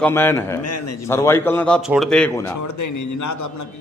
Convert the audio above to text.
Main है। Main है जी। Cervical ने तो आप छोड़ते ही कोना। छोड़ते ही नहीं जी, ना तो अपना।